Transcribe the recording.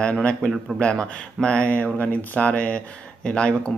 Non è quello il problema, ma è organizzare live con